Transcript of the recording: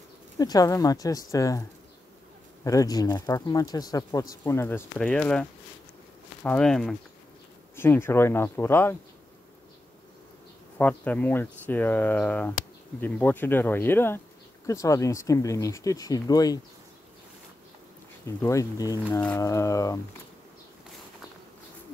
Deci avem aceste regine. Și acum ce să pot spune despre ele? Avem 5 roi naturali, foarte mulți din boci de roire, câțiva din schimb liniștit și doi din